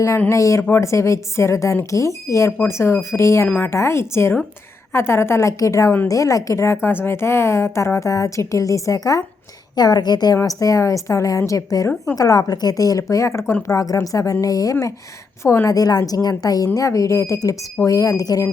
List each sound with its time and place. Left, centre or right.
0.3 s a woman's voice: left
9.7 s a woman's voice: left
10.3 s speech: left